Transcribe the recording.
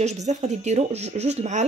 بزاف غادي ديروا جوج المعالق.